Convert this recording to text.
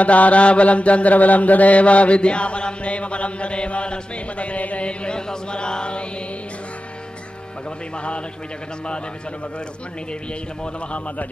તારાબલમ ચંદ્રબલમ તદેવ વિદ્યાબलं દેવબलं તદેવ લક્ષ્મીપતે સ્મરામિ. ભગવતી મહાલક્ષ્મી જગદંબા દેવી સર્વ ભગવતી રૂક્મિણી દેવી નમો નમઃ. માતાજી.